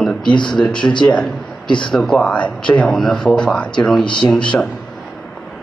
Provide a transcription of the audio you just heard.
彼此的知见，彼此的挂碍，这样我们佛法就容易兴盛。